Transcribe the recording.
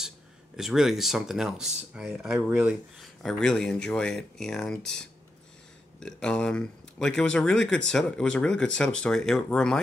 is really something else. I really enjoy it, and like it was a really good setup. It was a really good setup story. It reminded